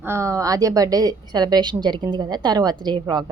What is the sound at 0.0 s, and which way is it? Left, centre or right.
A woman's voice, centre.